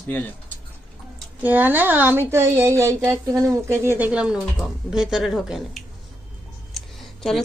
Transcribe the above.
ঠিক আছে। কে জানে, আমি তো এইটা একটুখানি মুখে দিয়ে দেখলাম নুন কম, ভেতরে ঢোকে না। চলো।